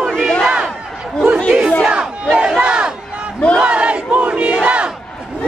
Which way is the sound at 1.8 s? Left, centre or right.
Centre.